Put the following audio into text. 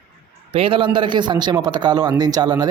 పేదలందరికీ సంక్షేమ పథకాలు అందించాలన్నదే.